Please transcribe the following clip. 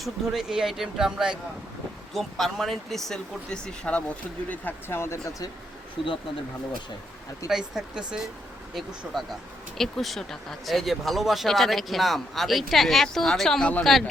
বছর ধরে এই আইটেমটা আমরা একদম পার্মানেন্টলি সেল করতেছি, সারা বছর জুড়ে থাকছে আমাদের কাছে, শুধু আপনাদের ভালোবাসায়। আর কি প্রাইস থাকতেছে 2100 টাকা। 2100 টাকা। আচ্ছা, এই যে ভালোবাসার আরেক নাম, আরেক এটা এত চমৎকার।